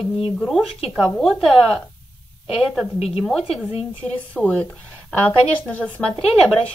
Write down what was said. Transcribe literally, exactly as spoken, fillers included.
Игрушки, кого-то этот бегемотик заинтересует. Конечно же, смотрели, обращали.